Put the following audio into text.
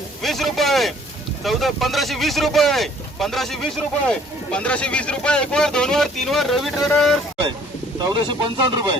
20 रुपये, 14, 1520 रुपये, 1520 रुपये, 1520 रुपये. एक वार, दोन वार, तीन वार, रवी ट्रेडर्स. 1455 रुपये.